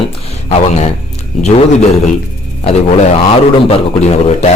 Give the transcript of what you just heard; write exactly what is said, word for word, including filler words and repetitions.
அவங்க ஜோதிடர்கள், அதே போல் ஆருடம் பார்க்கக்கூடிய நபர்கள்.